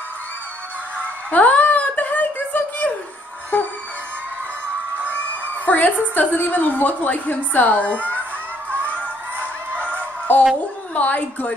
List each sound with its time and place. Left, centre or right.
1.3 s a sound: left
3.5 s music: left
5.0 s a woman's voice: left
8.9 s crowd: right
9.8 s music: left
11.0 s a woman's voice: left